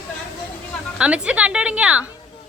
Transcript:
അമ്മച്ചി കണ്ടു തുടങ്ങിയാ?